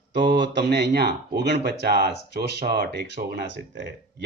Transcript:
તો તમને અહીંયા 49, 64, 169.